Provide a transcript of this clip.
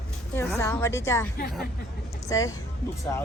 นี่ลูกสาวสวัสดีจ้า ใส่ ลูกสาว